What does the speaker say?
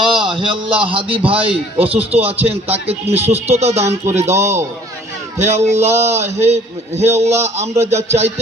হে আল্লাহ, হাদি ভাই অসুস্থ আছেন, তাকে তুমি সুস্থতা দান করে দাও। হে আল্লাহ, হে আল্লাহ, আমরা যা চাইতে।